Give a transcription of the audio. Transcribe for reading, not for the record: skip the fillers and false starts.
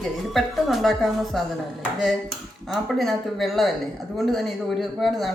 ഇത് പെട്ടെന്ന് ഉണ്ടാക്കാവുന്ന സാധനമല്ലേ. ഇത് ആപ്പിളിനകത്ത് വെള്ളമല്ലേ, അതുകൊണ്ട് തന്നെ ഇത് ഒരുപാട് നാൾ.